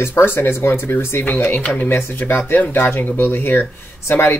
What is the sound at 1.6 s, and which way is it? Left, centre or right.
Speech, left.